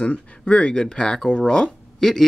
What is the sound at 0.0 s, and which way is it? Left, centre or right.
Speech, left.